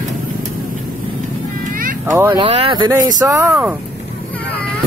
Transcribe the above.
Oh, nah, dene iso.